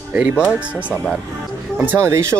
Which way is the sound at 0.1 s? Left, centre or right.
Centre.